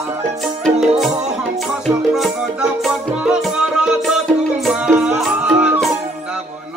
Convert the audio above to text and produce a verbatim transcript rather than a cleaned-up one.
ও শঙ্খ চক্ৰ গদা পদ্ম কৰত তোমাৰ। বৃন্দাবন।